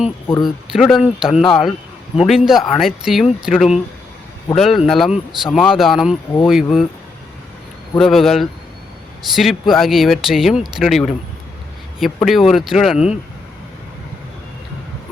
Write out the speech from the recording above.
ஒரு திருடன் தன்னால் முடிந்த அனைத்தையும் திருடும். உடல் நலம், சமாதானம், ஓய்வு, உறவுகள், சிரிப்பு ஆகியவற்றையும் திருடிவிடும். எப்படி ஒரு திருடன்.